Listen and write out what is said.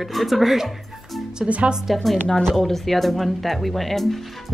It's a bird. So this house definitely is not as old as the other one that we went in.